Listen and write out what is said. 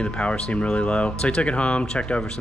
The power seemed really low. So I took it home, checked over some